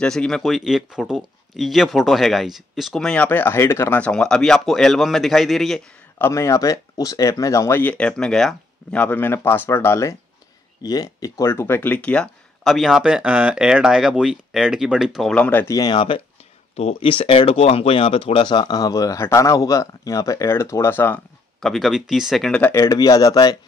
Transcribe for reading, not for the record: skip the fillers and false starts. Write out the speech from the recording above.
जैसे कि मैं कोई एक फ़ोटो, ये फ़ोटो है गाइज, इसको मैं यहाँ पे हाइड करना चाहूँगा। अभी आपको एल्बम में दिखाई दे रही है। अब मैं यहाँ पे उस ऐप में जाऊँगा, ये ऐप में गया, यहाँ पे मैंने पासवर्ड डाले, ये इक्वल टू पे क्लिक किया। अब यहाँ पे ऐड आएगा, वही ऐड की बड़ी प्रॉब्लम रहती है यहाँ पे, तो इस ऐड को हमको यहाँ पे थोड़ा सा हटाना होगा। यहाँ पे ऐड थोड़ा सा कभी कभी 30 सेकंड का ऐड भी आ जाता है।